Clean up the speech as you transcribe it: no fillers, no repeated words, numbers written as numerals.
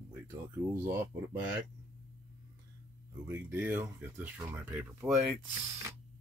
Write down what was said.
Wait till it cools off, put it back. No big deal. Get this for my paper plates.